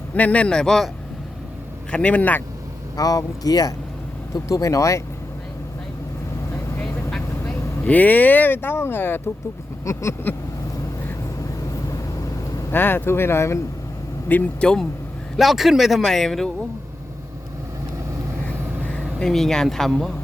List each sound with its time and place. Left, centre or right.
0.1 s a man's voice: centre
1.9 s a man's voice: centre
2.9 s speech: left
7.1 s speech: centre
9.8 s speech: left
12.7 s speech: left
14.6 s a man's voice: centre
15.4 s speech: centre
18.4 s a sound: centre